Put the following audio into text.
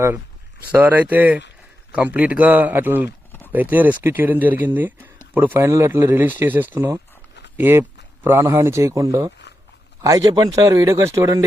Sir అయితే కంప్లీట్గా అట్లా అయితే రెస్క్యూ చేయడం జరిగింది. ఇప్పుడు ఫైనల్ అట్లా రిలీజ్ చేసేస్తున్నాం, ఏ ప్రాణహాని చేయకుండా. హాయ్ చెప్పండి సార్, వీడియో కాస్ట్ చూడండి.